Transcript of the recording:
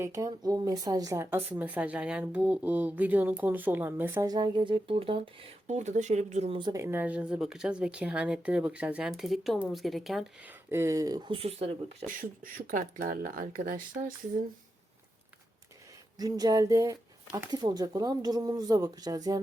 Gereken o mesajlar, asıl mesajlar, yani bu videonun konusu olan mesajlar gelecek buradan. Burada da şöyle bir durumunuza ve enerjinize bakacağız ve kehanetlere bakacağız. Yani tetikte olmamız gereken hususlara bakacağız. Şu kartlarla arkadaşlar sizin güncelde aktif olacak olan durumunuza bakacağız. Yani